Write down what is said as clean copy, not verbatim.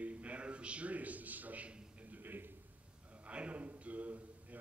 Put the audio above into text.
Matter for serious discussion and debate. I don't have